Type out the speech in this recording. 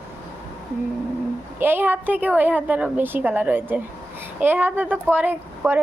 এই হাত থেকে ওই হাতেরও বেশি কালার হয়েছে। এ হাতে তো পরে পরে।